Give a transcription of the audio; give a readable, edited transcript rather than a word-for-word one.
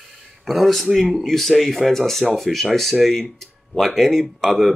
But honestly, you say fans are selfish. I say, like any other